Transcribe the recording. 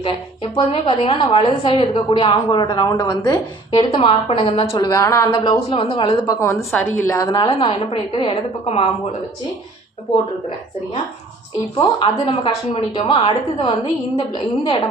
எப்போதுமே பார்த்தீங்கன்னா நான் வலது சைடு இருக்கக்கூடிய ஆம்ஹோலோட ரவுண்டை வந்து எடுத்து மார்க் பண்ணுங்கன்னு தான் சொல்லுவேன். ஆனால் அந்த ப்ளவுஸில் வந்து வலது பக்கம் வந்து சரியில்லை. அதனால நான் என்ன பண்ணியிருக்கிறேன், இடது பக்கம் ஆம்ஹோலை வச்சு போட்டிருக்கிறேன். சரியா? இப்போது அது நம்ம கரெக்ஷன் பண்ணிட்டோமா. அடுத்தது வந்து இந்த இடம்.